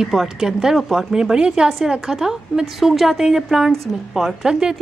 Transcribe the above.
Pot के अंदर। वो पॉट मैंने बड़ी एहतियात से रखा था, मैं सूख जाते हैं जब प्लांट्स, मैं पॉट रख देती।